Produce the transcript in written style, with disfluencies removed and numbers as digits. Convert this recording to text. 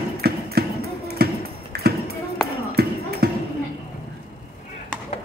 田中、背番号37。